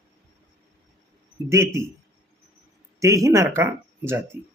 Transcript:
देती, तेही नरका जाती.